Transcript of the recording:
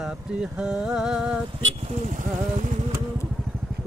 Di hatiku malu.